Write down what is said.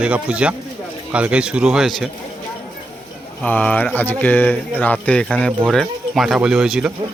কালিকা পূজা কালকেই শুরু হয়েছে, আর আজকে রাতে এখানে ভোরে মাঠা বলি হয়েছিল।